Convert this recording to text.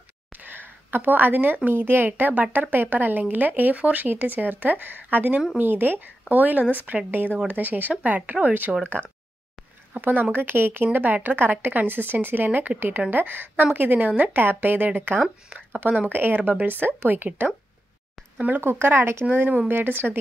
അപ്പോൾ അതിന് മീതെയായിട്ട് butter paper അല്ലെങ്കിൽ A4 sheet ചേർത്ത് അതിനും മീതെ ഓയിലൊന്ന് സ്പ്രെഡ് ചെയ്ത് കൊടുത്ത ശേഷം ബാറ്റർ ഒഴിച്ചു കൊടുക്കാം. അപ്പോൾ നമുക്ക് കേക്കിന്റെ ബാറ്റർ കറക്റ്റ് കൺസിസ്റ്റൻസിയിൽ തന്നെ കിട്ടിയിട്ടുണ്ട്. നമുക്കിതിനെ ഒന്ന് ടാപ്പ് ചെയ്തെടുക്കാം. അപ്പോൾ നമുക്ക് എയർ ബബിൾസ് പോയി കിട്ടും. നമ്മൾ കുക്കർ അടയ്ക്കുന്നതിന് മുമ്പായിട്ട് ശ്രദ്ധിക്കുക.